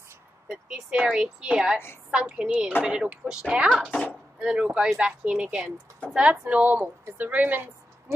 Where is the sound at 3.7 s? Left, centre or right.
Centre.